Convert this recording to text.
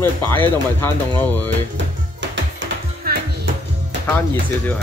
你擺喺度咪攤凍咯會。攤熱。攤熱少少係。